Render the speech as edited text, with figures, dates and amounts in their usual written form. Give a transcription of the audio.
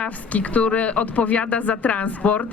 Który odpowiada za transport.